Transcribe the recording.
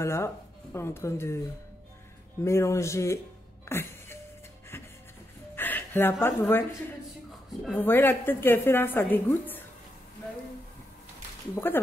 Voilà, on est en train de mélanger la pâte. Vous voyez la tête qu'elle fait là, ça dégoûte. Pourquoi t'as